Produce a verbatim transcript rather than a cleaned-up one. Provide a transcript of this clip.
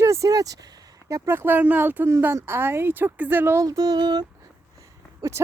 Siraç yapraklarının altından. Ay çok güzel oldu.